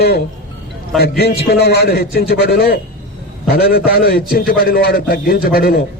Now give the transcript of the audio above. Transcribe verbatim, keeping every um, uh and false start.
తగ్గించుకున్నవాడు హెచ్చించబడును, తనను తాను హెచ్చించబడిన వాడు తగ్గించబడును.